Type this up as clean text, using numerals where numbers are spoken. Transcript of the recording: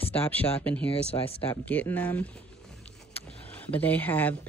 Stopped shopping here, so I stopped getting them. But they have